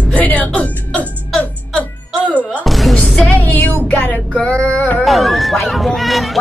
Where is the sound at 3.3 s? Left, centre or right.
Left.